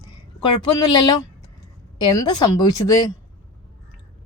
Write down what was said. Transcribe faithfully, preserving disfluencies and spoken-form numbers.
കുഴപ്പമൊന്നുമില്ലല്ലോ? എന്താ സംഭവിച്ചത്?